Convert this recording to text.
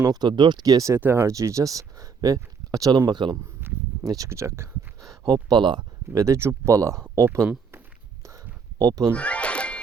0.4 GST harcayacağız ve açalım bakalım ne çıkacak. Hoppala ve de cuppala. Open. Open.